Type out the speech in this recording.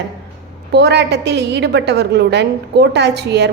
போராட்டத்தில் ஈடுபட்டவர்களுடன் கோட்டாட்சியர்.